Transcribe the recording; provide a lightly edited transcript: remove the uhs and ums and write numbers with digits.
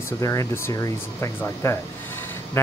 of their end of series and things like that.